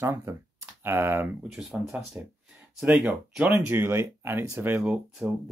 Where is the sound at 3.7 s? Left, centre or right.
Right.